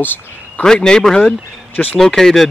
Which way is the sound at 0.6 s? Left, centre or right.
Centre.